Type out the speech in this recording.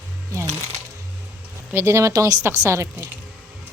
Yan. Pwede naman itong stock sa ref eh.